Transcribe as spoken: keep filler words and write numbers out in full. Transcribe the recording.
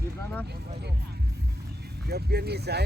เดี๋ยวเปลี่ยนนิสัย